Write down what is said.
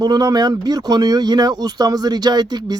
Bulunamayan bir konuyu yine ustamızı rica ettik.